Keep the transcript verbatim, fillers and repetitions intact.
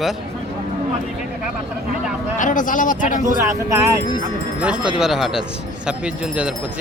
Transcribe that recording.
আর একটা জ্বালা বাচ্চাটা। বৃহস্পতিবার হাট আছে, ছাব্বিশ জুন দু হাজার পঁচিশ।